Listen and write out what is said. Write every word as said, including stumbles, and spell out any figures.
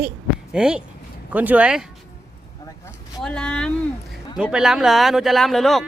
เฮ้ย คนสวย อะไรครับ โอลัม หนูไปลำเหรอ หนูจะลำเหรอลูก